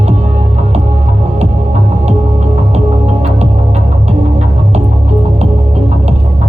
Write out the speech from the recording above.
(no speech)